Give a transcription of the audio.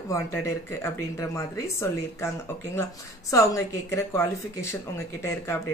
Wanted இருக்குது அப்படின்ற மாதிரி சொல்லியிருக்காங்க. ஓகேங்களா? ஸோ அவங்க கேட்குற குவாலிஃபிகேஷன் உங்ககிட்ட இருக்கா?